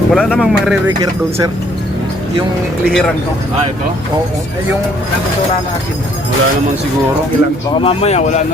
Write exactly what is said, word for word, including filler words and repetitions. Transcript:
Wala namang maririkir doon, sir. Yung lihiran ko. Ah, ito? Oo. Eh, yung nandito na akin. Wala naman siguro. Baka mamaya wala na.